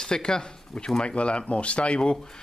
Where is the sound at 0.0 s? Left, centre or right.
Centre.